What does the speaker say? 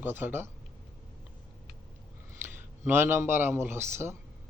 কথাটা। 9 নম্বর আমল হচ্ছে।